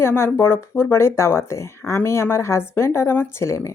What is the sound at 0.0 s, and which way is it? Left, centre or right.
Speech, left.